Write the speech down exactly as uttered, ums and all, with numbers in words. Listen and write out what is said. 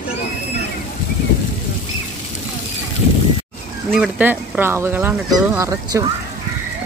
ഇനി ഇവിടുത്തെ പ്രാവുകളാണ് കേട്ടോ, നിറച്ചും.